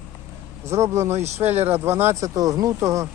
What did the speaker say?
Зроблено із швеллера 12-го гнутого.